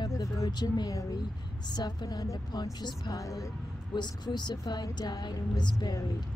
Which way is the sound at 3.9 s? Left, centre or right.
Left.